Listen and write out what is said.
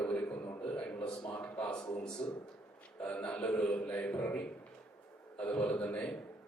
ഒരുക്കുന്നുണ്ട്. അതിനുള്ള smart class rooms, നല്ലൊരു ലൈബ്രറി, അതുപോലെ തന്നെ.